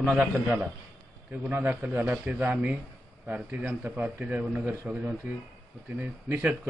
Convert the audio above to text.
गुन्हा दाखल झाला, ते गुन्हा दाखल झाला त्याचा आम्ही भारतीय जनता पार्टीच्या नगरसेवकाच्या वतीने निषेध करतो.